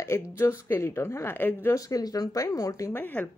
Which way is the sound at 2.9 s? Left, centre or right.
Left.